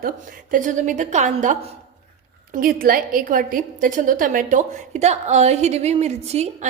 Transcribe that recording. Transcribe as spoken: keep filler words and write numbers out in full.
त्याच्यानंतर मी इथं कांदा घेतला आहे एक वाटी, त्याच्यानंतर टमॅटो, इथं हिरवी मिरची.